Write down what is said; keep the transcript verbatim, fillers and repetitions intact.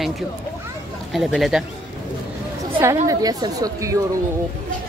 Thank you. Elə belə də. Səlim də deyəsən sotki yorulub.